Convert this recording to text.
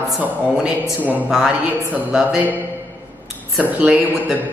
To own it, to embody it, to love it, to play with the